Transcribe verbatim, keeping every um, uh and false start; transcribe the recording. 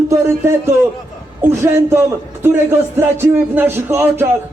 Autorytetu urzędom, którego straciły w naszych oczach.